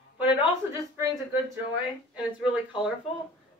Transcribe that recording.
But it also just brings a good joy, and it's really colorful.